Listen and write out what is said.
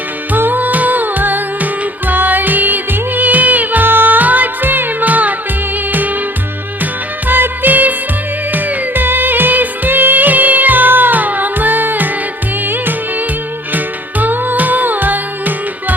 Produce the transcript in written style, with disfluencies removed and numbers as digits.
ओ अंक्वारी देवाचे माते, अति सुंदर स्त्रियामध्ये. ओ.